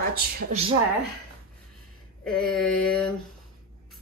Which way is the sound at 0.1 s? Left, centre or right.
Right.